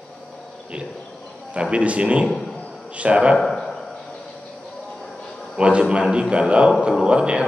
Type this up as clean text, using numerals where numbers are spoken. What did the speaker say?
Ya. Tapi di sini syarat wajib mandi kalau keluarnya air.